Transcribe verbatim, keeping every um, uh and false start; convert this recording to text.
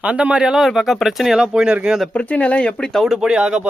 அந்த மாதிரியெல்லாம் ஒரு பக்கம் பிரச்சனையெல்லாம் போயின்னு இருக்குங்க. அந்த பிரச்சனையெல்லாம் எப்படி தவிடு பொடி ஆக.